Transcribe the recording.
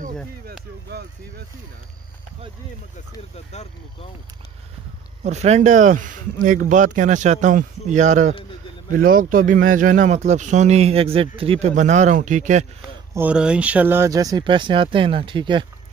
और फ्रेंड एक बात कहना चाहता हूँ यार, व्लॉग तो अभी मैं जो है ना मतलब सोनी XZ3 पे बना रहा हूँ, ठीक है। और इंशाल्लाह जैसे ही पैसे आते हैं ना, ठीक है।